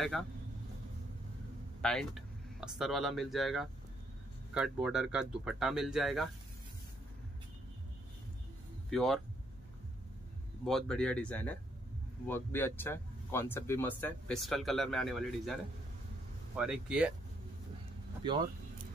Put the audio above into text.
Pant अस्तर वाला मिल जाएगा, कट बॉर्डर का दुपट्टा मिल जाएगा, प्योर बहुत बढ़िया डिजाइन है, वर्क भी अच्छा है, कॉन्सेप्ट भी मस्त है, पेस्टल कलर में आने वाली डिजाइन है। और एक ये प्योर।